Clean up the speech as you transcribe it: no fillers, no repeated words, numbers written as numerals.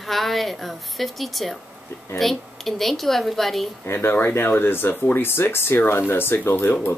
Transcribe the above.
High of 52. Thank you, everybody. And right now it is 46 here on Signal Hill. We'll